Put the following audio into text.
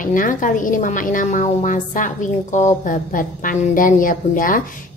Ina. Kali ini Mama Ina mau masak wingko babat pandan ya Bunda.